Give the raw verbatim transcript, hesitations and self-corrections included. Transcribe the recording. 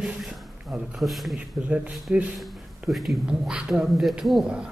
Also christlich besetzt ist, durch die Buchstaben der Tora.